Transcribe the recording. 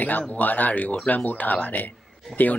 ကမူဝါဒတွေကို လွှမ်းမိုးထားပါတယ်။ တရုတ်